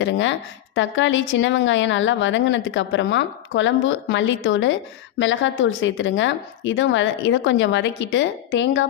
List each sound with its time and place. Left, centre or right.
0.0 s a woman's voice: left